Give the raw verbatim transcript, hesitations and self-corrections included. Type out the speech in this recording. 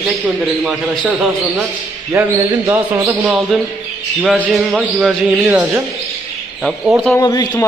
Yemek gönderelim arkadaşlar. Daha sonra yem verelim. Daha sonra da bunu aldığım güvercin yemi var. Güvercin yemini vereceğim. Yani ortalama büyük ihtimal.